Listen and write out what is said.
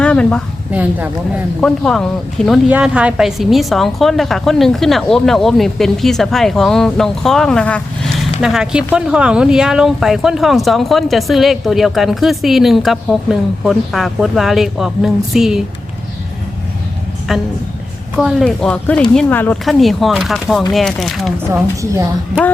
แมันบ่ แม่นจ้ะบ่แม่น คนท้องที่นนทิยาทายไปสิมีสองคนนะคะคนหนึ่งคือนาอบนาอบนี่เป็นพี่สะใภ้ของน้องคองนะคะ คลิปคนท้องนนทิยาลงไปคนท้องสองคนจะซื้อเลขตัวเดียวกันคือ41กับ61ผลปรากฏว่าเลขออก14อันก้อนเลขออกคือได้ยินว่ารถคันนี้ห้องคักห้องแน่แต่ ห้องสองเทีย บ้า